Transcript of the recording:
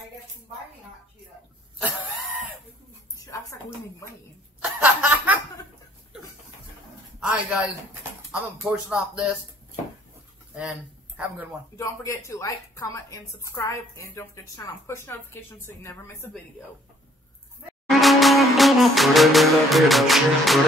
I guess you can buy me hot Cheetos. She acts like we make money. Alright, guys. I'm going to portion off this. And have a good one. Don't forget to like, comment, and subscribe. And don't forget to turn on push notifications so you never miss a video. Put a little bit of.